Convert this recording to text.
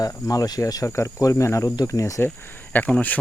Malaysia সরকার কর্মী আনার উদ্যোগ নিয়েছে। এখনও।